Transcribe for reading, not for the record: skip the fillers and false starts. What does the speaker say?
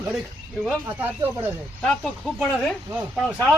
ઘડીક. એવું એમ? આ તાપ કેવો પડે છે? તાપ તો ખૂબ પડે છે. હા. પણ શાળા.